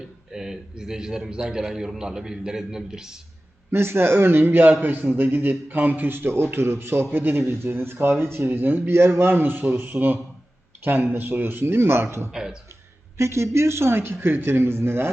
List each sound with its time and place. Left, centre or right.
0.3 s a man's voice: centre
3.7 s a man's voice: right
8.4 s a man's voice: right
8.9 s a man's voice: right
12.3 s a man's voice: centre
13.1 s a man's voice: right